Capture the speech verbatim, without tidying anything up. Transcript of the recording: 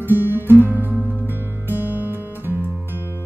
(no speech)